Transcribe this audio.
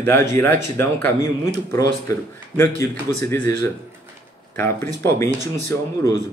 Irá te dar um caminho muito próspero naquilo que você deseja, tá? Principalmente no seu amoroso.